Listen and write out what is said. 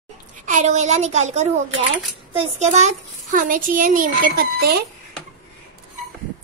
Aloe vera निकाल कर हो गया है। तो इसके बाद हमें चाहिए नीम के पत्ते।